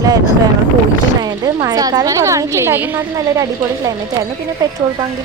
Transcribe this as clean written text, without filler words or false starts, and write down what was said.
ആയിരുന്നു ഞങ്ങൾ പോയിട്ടുണ്ടായത്. മഴക്കാലം തുടങ്ങിയിട്ടുണ്ടായിരുന്നു, അത് നല്ലൊരു അടിപൊളി ക്ലൈമറ്റ് ആയിരുന്നു. പിന്നെ പെട്രോൾ പങ്കിൽ.